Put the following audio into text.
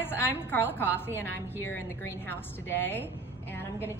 I'm Carla Coffey and I'm here in the greenhouse today, and I'm going to